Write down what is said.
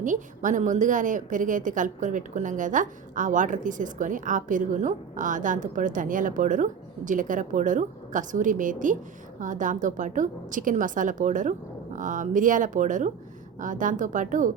మనం ముందుగానే పెరుగు అయితే కలుపుకొని పెట్టుకున్నాం కదా, ఆ వాటర్ తీసేసుకొని ఆ పెరుగును దాంతోపాటు ధనియాల పౌడరు, జీలకర్ర పౌడరు, కసూరి మేతి, దాంతోపాటు చికెన్ మసాలా పౌడరు, మిరియాల పౌడరు, దాంతోపాటు.